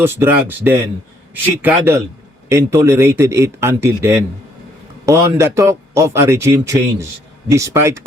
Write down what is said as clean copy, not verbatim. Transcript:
Drugs then, she cuddled and tolerated it until then. On the talk of a regime change, despite